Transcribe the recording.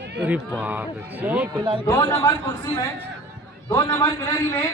अरे बाप रे, 2 नंबर कुर्सी में, 2 नंबर गैलरी में।